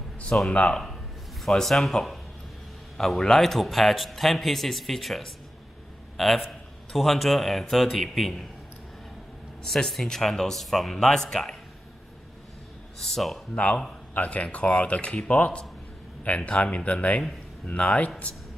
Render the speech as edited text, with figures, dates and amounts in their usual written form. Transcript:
So now, for example, I would like to patch 10 pieces features F230 bin 16 channels from NightSky. So now I can call out the keyboard and type in the name Night.